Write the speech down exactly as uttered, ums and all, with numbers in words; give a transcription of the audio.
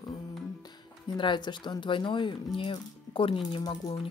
Не нравится, что он двойной, мне корни не могу.